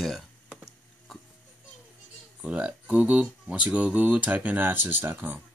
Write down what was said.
Here. Go to Google. Once you go to Google, type in AdSense.com.